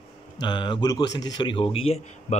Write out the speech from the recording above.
Glucose synthesis sorry हो गई है।